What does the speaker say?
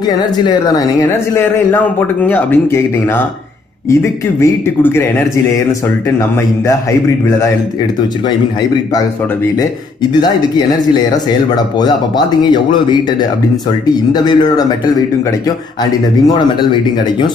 Energy layer தானே, நீங்கள் energy லேயரே இல்லாமல் போட்டுக்கோங்க அப்படின்னு கேட்டிங்கன்னா இதுக்கு வெயிட் கொடுக்குற எனர்ஜி லேயர்னு சொல்லிட்டு நம்ம இந்த ஹைபிரிட் வீலை தான் எடுத்து வச்சிருக்கோம். ஐ மீன் ஹைபிரிட் பேக்கஸோட வீலு இதுதான் இதுக்கு எனர்ஜி லேயராக செயல்பட போகுது. அப்போ பார்த்தீங்க எவ்வளோ வெயிட்டட் அப்படின்னு சொல்லிட்டு இந்த வீலோட மெட்டல் வெயிட்டும் கிடைக்கும் அண்ட் இந்த விங்கோட மெட்டல் வெயிட்டும் கிடைக்கும்.